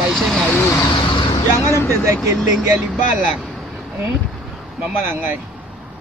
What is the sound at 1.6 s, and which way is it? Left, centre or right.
Speech, left.